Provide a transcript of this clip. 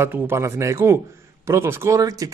Του Παναθηναϊκού, πρώτο σκόρερ και